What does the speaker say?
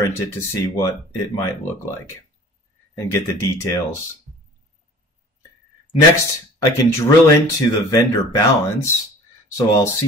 Print it to see what it might look like and get the details. Next, I can drill into the vendor balance. So I'll see